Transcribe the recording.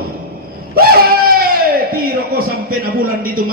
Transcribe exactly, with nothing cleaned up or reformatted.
Hei, tiro ko sampai na bulan itu.